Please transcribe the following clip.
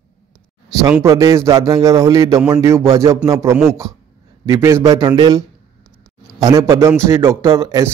સંઘ પ્રદેશ દાદરાનગર હવેલી દમણ દીવ ભાજપના પ્રમુખ દીપેશભાઈ ટંડેલ અને પદ્મશ્રી ડૉક્ટર એસ.